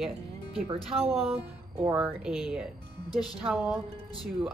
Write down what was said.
Paper towel or a dish towel to